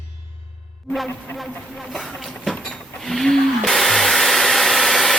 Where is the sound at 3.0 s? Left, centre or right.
Centre.